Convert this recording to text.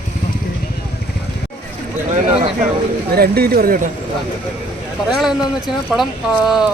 2 minute പറഞ്ഞു കേട്ടോ. പറയാനുള്ളത് എന്താണെന്ന് വെച്ച് കഴിഞ്ഞാൽ പടം.